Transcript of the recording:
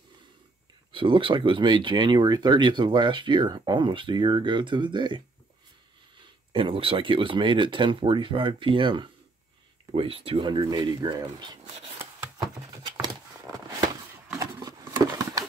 So it looks like it was made January 30th of last year, almost a year ago to the day. And it looks like it was made at 10:45 p.m. Weighs 280 grams.